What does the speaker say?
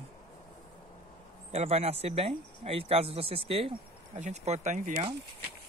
Ela vai nascer bem. Aí, caso vocês queiram, a gente pode estar enviando.